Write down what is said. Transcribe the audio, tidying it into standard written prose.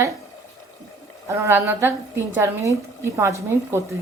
আর রান্নাটা 3-4 মিনিট কি 5 মিনিট করতে।